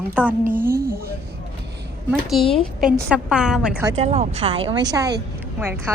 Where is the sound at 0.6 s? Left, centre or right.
Right.